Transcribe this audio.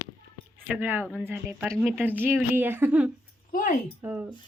सगळं आवरून झाले, पर मी तर जेवली. होय. हो.